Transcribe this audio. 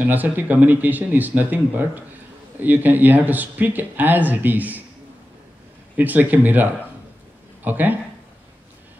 Assertive communication is nothing but you have to speak as it is. It's like a mirror, okay?